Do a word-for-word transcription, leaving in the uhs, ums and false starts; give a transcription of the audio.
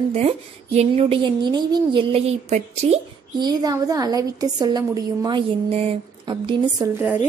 என்னுடைய நினைவின் எல்லையை பற்றி ஏதாவது அளவிட்டு சொல்ல முடியுமா என்ன அப்படின்னு சொல்றாரு.